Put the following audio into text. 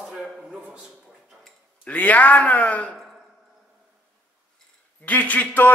Nu vă suportă. Liană, ghicitor.